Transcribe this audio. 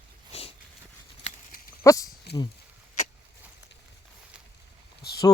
Hus.